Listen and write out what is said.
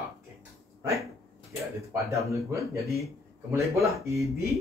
Okey. Right? Okay, ada terpadam lagi pun. Jadi kamu label lah AB.